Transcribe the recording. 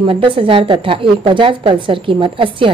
कीमत 10,000 तथा एक बजाज पल्सर कीमत 80।